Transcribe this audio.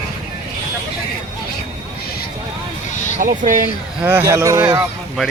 Hello friend. হ্যাঁ, hello.